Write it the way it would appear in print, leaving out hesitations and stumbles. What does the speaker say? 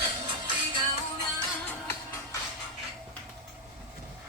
비가 오면.